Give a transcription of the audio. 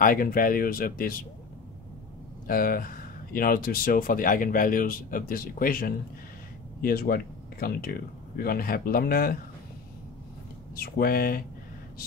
Eigenvalues of this, in order to solve for the eigenvalues of this equation, here's what we're gonna do. We're gonna have lambda square.